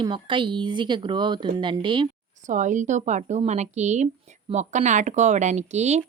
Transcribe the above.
ఈ మొక్క ఈజీగా గ్రో అవుతుందండి. సాయిల్తో పాటు మనకి మొక్క నాటుకోవడానికి.